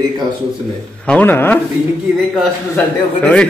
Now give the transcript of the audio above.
Costumes ఉన్నాయి. అవునా? దీనికి ఇదే కాస్ట్యూమ్స్ అంటే ఒకటే.